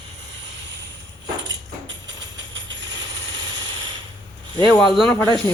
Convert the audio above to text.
এ ওয়াল যেন ফাটাইস নি।